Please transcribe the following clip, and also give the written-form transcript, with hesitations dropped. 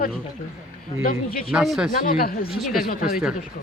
I na sesji wszystko jest w kwestiach.